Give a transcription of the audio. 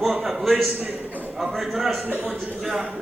Турбота близьких, а прекрасні почуття.